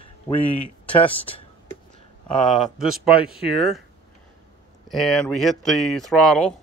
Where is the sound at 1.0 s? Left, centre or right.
Centre.